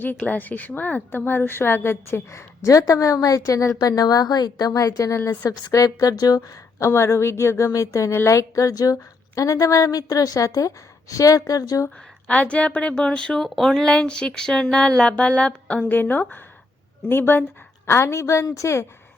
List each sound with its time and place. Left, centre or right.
0.3 s a woman's voice: left
12.3 s a woman's voice: centre; by 18.9 s left